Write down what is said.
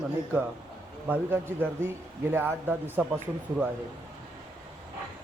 अनेक भाविकांची गर्दी गेल्या 8-10 दिवसापासून सुरू आहे.